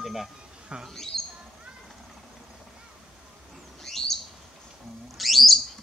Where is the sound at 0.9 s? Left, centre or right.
Centre.